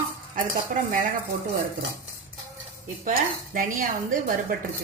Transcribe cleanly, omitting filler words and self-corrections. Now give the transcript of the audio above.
அதுக்கப்புறம் மிளகை போட்டு வறுக்கிறோம். இப்போ தனியா வந்து வறுபட்டுருச்சு.